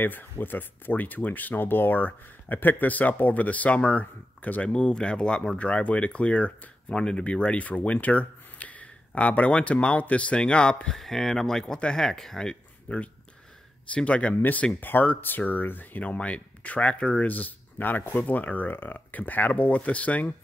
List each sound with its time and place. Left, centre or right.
0.0 s speech: left
4.6 s speech: centre
12.8 s speech: left